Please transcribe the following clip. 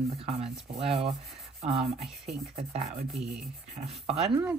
In the comments below. I think that that would be kind of fun.